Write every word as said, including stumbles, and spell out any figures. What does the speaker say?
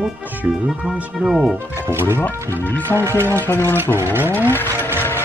中間車両。これはイーさん系の車両だぞ。